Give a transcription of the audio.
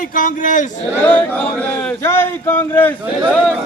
Congress, Jai Congress.